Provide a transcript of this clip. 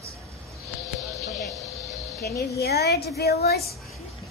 Okay. Can you hear it, viewers?